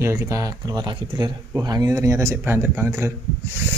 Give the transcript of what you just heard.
Ya, kita keluar lagi, dulur. Anginnya ternyata sih banter banget, dulur.